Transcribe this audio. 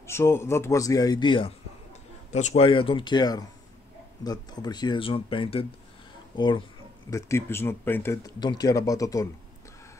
So that was the idea. That's why I don't care that over here is not painted or the tip is not painted. Don't care about at all.